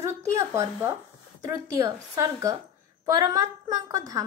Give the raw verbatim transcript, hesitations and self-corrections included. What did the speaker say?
ତୃତୀୟ ପର୍ବ, ତୃତୀୟ ସର୍ଗ, ପରମାତ୍ମାଙ୍କ ଧାମ।